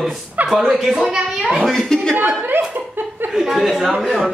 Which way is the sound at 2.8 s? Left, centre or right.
Right.